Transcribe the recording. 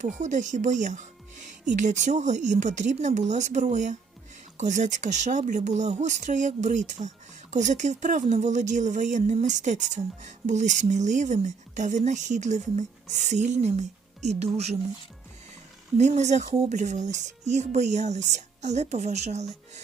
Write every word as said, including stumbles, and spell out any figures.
Походах і боях. І для цього їм потрібна була зброя. Козацька шабля була гостра, як бритва. Козаки вправно володіли воєнним мистецтвом, були сміливими та винахідливими, сильними і дужими. Ними захоплювались, їх боялися, але поважали.